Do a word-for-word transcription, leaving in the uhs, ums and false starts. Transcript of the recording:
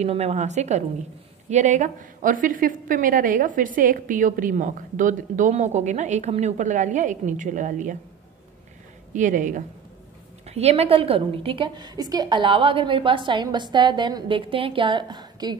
तीनों मैं वहाँ से करूँगी, ये रहेगा। और फिर फिफ्थ पे मेरा रहेगा फिर से एक PO pre mock, दो दो मॉक हो गए ना, एक हमने ऊपर लगा लिया, एक नीचे लगा लिया, ये रहेगा। ये मैं कल करूँगी, ठीक है। इसके अलावा अगर मेरे पास टाइम बचता है then देखते हैं क्या कि।